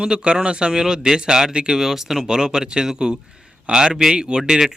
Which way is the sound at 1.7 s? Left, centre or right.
Centre.